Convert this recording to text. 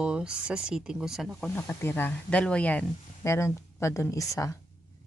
Sa city kung saan ako nakatira. Dalawa yan. Meron pa dun isa.